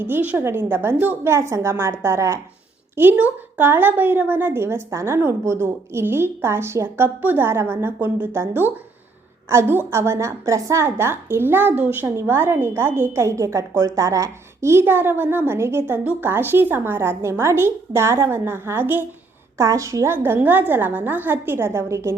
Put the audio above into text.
ವಿದೇಶಗಳಿಂದ ಬಂದು ವ್ಯಾಸಂಗ ಮಾಡ್ತಾರೆ. ಇನ್ನು ಕಾಳಭೈರವನ ದೇವಸ್ಥಾನ ನೋಡ್ಬೋದು. ಇಲ್ಲಿ ಕಾಶಿಯ ಕಪ್ಪು ದಾರವನ್ನು ಕೊಂಡು ತಂದು ಅದು ಅವನ ಪ್ರಸಾದ, ಎಲ್ಲ ದೋಷ ನಿವಾರಣೆಗಾಗಿ ಕೈಗೆ ಕಟ್ಕೊಳ್ತಾರೆ. ಈ ದಾರವನ್ನು ಮನೆಗೆ ತಂದು ಕಾಶಿ ಸಮಾರಾಧನೆ ಮಾಡಿ ದಾರವನ್ನು ಹಾಗೆ ಕಾಶಿಯ ಗಂಗಾಜಲವನ್ನು ಹತ್ತಿರದವರಿಗೆ.